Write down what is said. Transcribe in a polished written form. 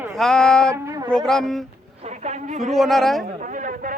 हा प्रोग्राम सुरू होणार आहे.